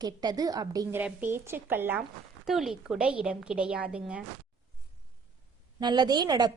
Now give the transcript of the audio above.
கெட்டது அப்படிங்கிற பேச்சுக்கெல்லாம் துளி கூட இடம் கிடையாதுங்க. நல்லதே நடக்கும்.